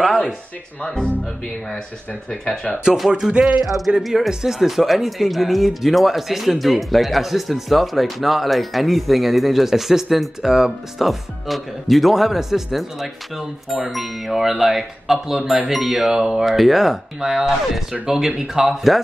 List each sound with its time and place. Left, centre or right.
0.8 s speech: centre
3.1 s music: centre
3.6 s speech: centre
4.3 s speech: centre
4.6 s speech: centre